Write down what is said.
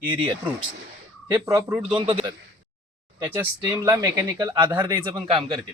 Aerial roots, हे prop route दोन पद्धती, त्याच्या स्टेमला मेकॅनिकल आधार द्यायचं पण काम करतील.